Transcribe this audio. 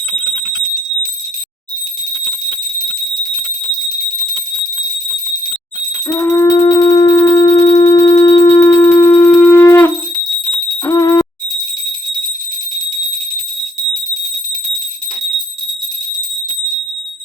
(no speech)